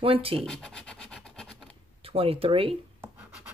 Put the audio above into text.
20, 23,